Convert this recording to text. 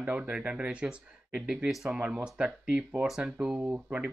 Out the return ratios, it decreased from almost 30% to 20.